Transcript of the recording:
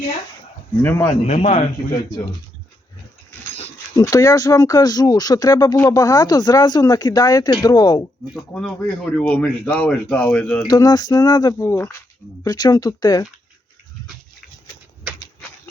Нема Нікіти, Немає, Нікіта цього. Ну, то я ж вам кажу, що треба було багато, зразу накидаєте дров. Ну так воно вигоріло, ми ждали, ждали. Да. То нас не треба було. Причому тут те?